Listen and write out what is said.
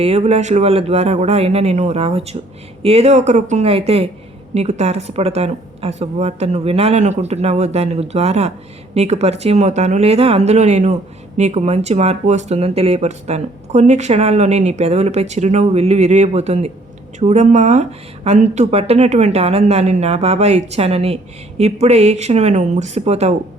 శ్రేయోభిలాషుల వల్ల ద్వారా కూడా అయినా నేను రావచ్చు. ఏదో ఒక రూపంగా అయితే నీకు తారసపడతాను. ఆ శుభవార్త నువ్వు వినాలనుకుంటున్నావో దాని ద్వారా నీకు పరిచయం అవుతాను, లేదా అందులో నేను నీకు మంచి మార్పు వస్తుందని తెలియపరుస్తాను. కొన్ని క్షణాల్లోనే నీ పెదవులపై చిరునవ్వు వెల్లు విరిగిపోతుంది. చూడమ్మా, అంతు పట్టనటువంటి ఆనందాన్ని నా బాబా ఇచ్చానని ఇప్పుడే ఈ క్షణమే నువ్వు మురిసిపోతావు.